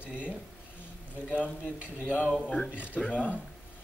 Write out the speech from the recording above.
וגם בקריאה או בכתיבה.